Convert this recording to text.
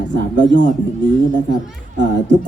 300 ยอดแห่งนี้นะครับ ทุก